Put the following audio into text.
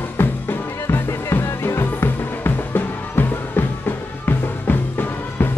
Ellos van diciendo adiós.